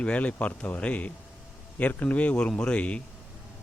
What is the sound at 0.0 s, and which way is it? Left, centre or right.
A man's voice, centre.